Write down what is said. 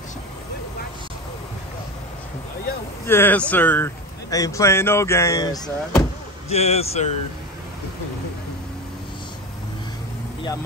Yes, sir. Ain't playing no games. Yes, sir. Yes, sir.